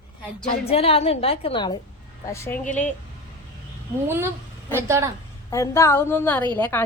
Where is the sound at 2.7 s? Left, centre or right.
Left.